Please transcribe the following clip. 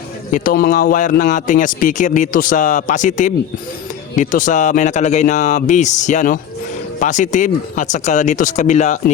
Itong mga wire ng ating speaker dito sa positive, dito sa may nakalagay na base, yan oh. Positive at saka dito sa kabila.